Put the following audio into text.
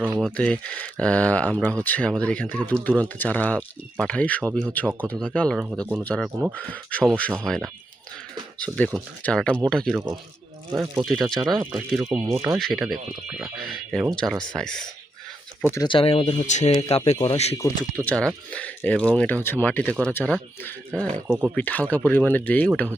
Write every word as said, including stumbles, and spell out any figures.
রহমতে আমরা হচ্ছে আমাদের এখান থেকে দূর দূরান্তে চারা পাঠাই, সবই হচ্ছে অক্ষত থাকে। আল্লাহর রহমতে কোনো চারার কোনো সমস্যা হয় না। সো দেখুন চারাটা মোটা কীরকম, হ্যাঁ, প্রতিটা চারা আপনার কীরকম মোটা সেটা দেখুন আপনারা, এবং চারার সাইজ। প্রতিটা চারাই আমাদের হচ্ছে কাপে করা শিকড়যুক্ত চারা, এবং এটা হচ্ছে মাটিতে করা চারা। হ্যাঁ, কোকোপিট হালকা পরিমাণে দিই, ওটা হচ্ছে।